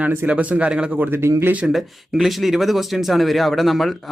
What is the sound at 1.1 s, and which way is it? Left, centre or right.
Speech, right.